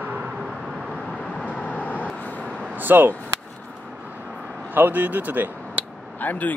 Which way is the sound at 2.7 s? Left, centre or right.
Right.